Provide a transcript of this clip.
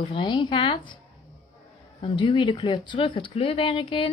Overheen gaat. Dan duw je de kleur terug het kleurwerk in.